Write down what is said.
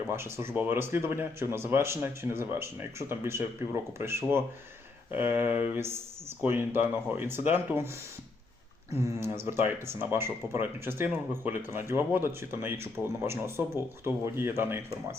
Ваше службове розслідування, чи воно завершене, чи не завершене. Якщо там більше півроку пройшло від скоєння даного інциденту, звертаєтеся на вашу попередню частину, виходите на діловода чи там на іншу повноважну особу, хто володіє даною інформацією.